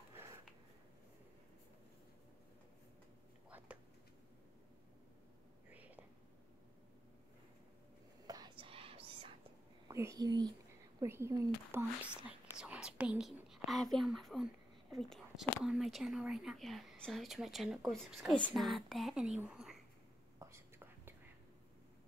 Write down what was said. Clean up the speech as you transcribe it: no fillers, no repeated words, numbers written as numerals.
What? You hear that? Guys, I have something. We're hearing bumps like someone's banging. I have it on my phone, everything. So go on my channel right now. Yeah, subscribe to my channel. Go subscribe to It's not that anymore. Go subscribe to him.